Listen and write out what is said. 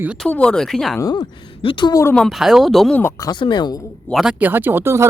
유튜버를 그냥 유튜버로만 봐요. 너무 막 가슴에 와닿게 하지. 어떤 사람.